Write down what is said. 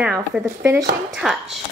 Now for the finishing touch.